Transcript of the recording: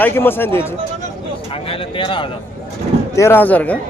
काय किंमत सांगितली याची? सांगायला 13,000. 13,000 का?